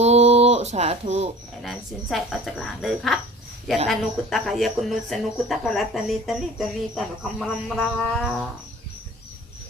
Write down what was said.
สาธุ ไอ้นั้นสินใจออกจากหลังเลยครับยาตานุกุตตะกายากุนุสนุกุตตะกะลาตานีตานีตานีตานุคัมมรัมรา